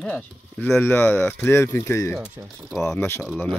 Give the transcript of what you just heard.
لا لا قليل فين كاين. واه ما شاء الله.